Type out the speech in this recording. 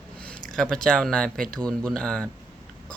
ข้าพเจ้านายไพฑูรย์ บุญอาจ